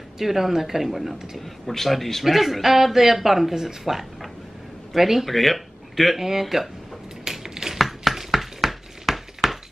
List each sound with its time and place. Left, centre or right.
0.2 s speech: centre
1.4 s speech: centre
2.2 s speech: centre
6.1 s speech: centre
7.2 s a sound: centre
7.7 s a sound: centre